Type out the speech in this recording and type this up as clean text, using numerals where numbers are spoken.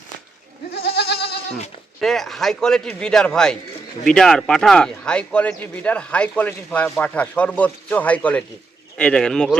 High কোয়ালিটির বিডার ভাই। বিডার পাঠা, হাই কোয়ালিটির বিডার, হাই কোয়ালিটির পাঠা, সর্বোচ্চ হাই কোয়ালিটি। এই দেখেন মুখ।